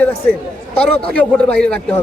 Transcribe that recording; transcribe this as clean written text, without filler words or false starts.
রাখছে, তাকেও ভোটের বাইরে রাখতে হবে।